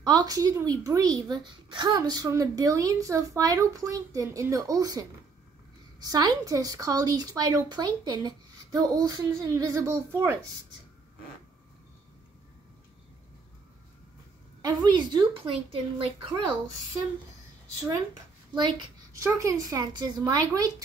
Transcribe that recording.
Oxygen we breathe comes from the billions of phytoplankton in the ocean. Scientists call these phytoplankton the ocean's invisible forest. Every zooplankton like krill, shrimp like circumstances migrate.